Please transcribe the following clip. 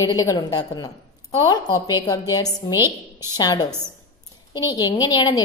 നിഴലുകൾ ഉണ്ടാക്കുന്നു. All opaque objects make shadows. ഇനി എങ്ങനെയാണ്